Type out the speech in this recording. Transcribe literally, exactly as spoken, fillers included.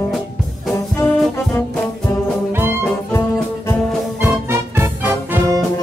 (no speech)